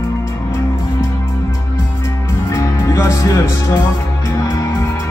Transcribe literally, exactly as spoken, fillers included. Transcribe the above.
You guys feeling strong?